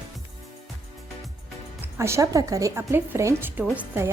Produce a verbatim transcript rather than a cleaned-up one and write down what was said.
अशा प्रकारे आपले फ्रेंच टोस्ट तयार.